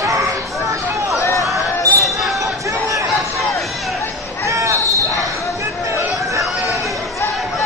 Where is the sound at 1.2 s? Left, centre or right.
Left.